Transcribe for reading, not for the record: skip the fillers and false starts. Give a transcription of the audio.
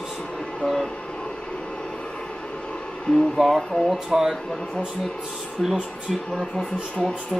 Sådan et bivak overtræk, man kan få sådan et friluftsbutik, man kan få sådan et stort stykke.